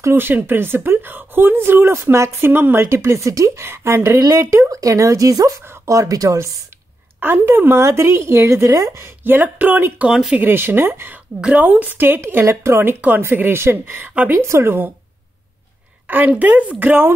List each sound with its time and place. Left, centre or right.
0.0 s speech: right
3.0 s speech: right
4.6 s speech: right
7.2 s speech: right
10.0 s speech: centre
10.4 s speech: right
11.4 s speech: right
14.4 s speech: right
16.3 s speech: right